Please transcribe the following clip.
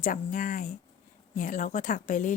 จำง่าย เนี่ยเราก็ถักไปเ